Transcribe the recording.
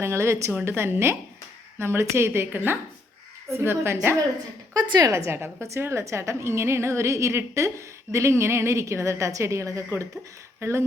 വെച്ചുകൊണ്ട് തന്നെ നമ്മൾ ചെയ്തേക്കുന്ന സുതപ്പന്റെ കൊച്ചു വെള്ളച്ചാട്ടം. കൊച്ചു വെള്ളച്ചാട്ടം ഇങ്ങനെയാണ്, ഒരു ഇരുട്ട് ഇതിലിങ്ങനെയാണ് ഇരിക്കുന്നത് കേട്ടോ. ചെടികളൊക്കെ കൊടുത്ത് വെള്ളം.